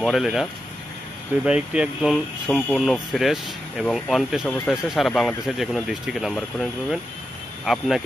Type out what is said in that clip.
Model এটা। তো এই বাইকটি একদম সম্পূর্ণ ফ্রেশ এবং অনটেস্ট অবস্থায় আছে। সারা বাংলাদেশের যে কোনো ডিস্ট্রিক্টে নাম্বার করে নিতে পারবেন। আপনাকে।